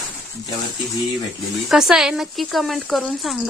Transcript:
त्यावरती ही भेटलेली. कसं आहे नक्की कमेंट करून सांगा.